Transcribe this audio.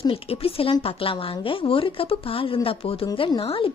Milk எப்படி செய்யலாம்னு பார்க்கலாம் வாங்க. ஒரு கப்பு பால் இருந்தா போதுங்க. 4